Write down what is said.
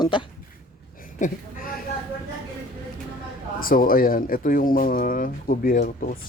Punta. So ayan, ito yung mga kubyertos.